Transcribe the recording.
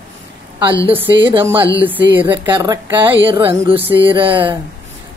అల్లు సీర మల్లు సీర కర్రకాయ రంగు సీర.